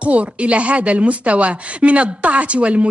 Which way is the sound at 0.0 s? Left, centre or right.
Right.